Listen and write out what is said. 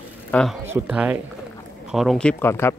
อ้าวสุดท้าย ขอลงคลิปก่อนครับ